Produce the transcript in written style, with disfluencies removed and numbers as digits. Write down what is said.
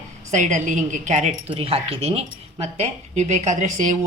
ಸೈಡಲ್ಲಿ ಹೀಗೆ ಕ್ಯಾರೆಟ್ ತುರಿ ಹಾಕಿದ್ದೀನಿ. ಮತ್ತು ನೀವು ಬೇಕಾದರೆ ಸೇವು.